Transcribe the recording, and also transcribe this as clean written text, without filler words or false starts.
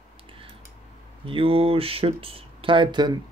You should tighten